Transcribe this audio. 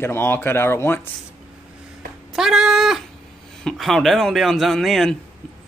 Get them all cut out at once. Ta-da! I'll definitely be on something then.